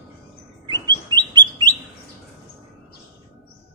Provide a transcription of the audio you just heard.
(no speech)